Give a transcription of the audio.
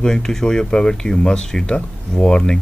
Going to show your private key, you must read the warning.